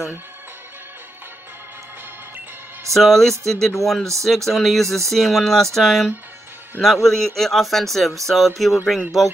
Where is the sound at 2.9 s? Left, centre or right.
Centre.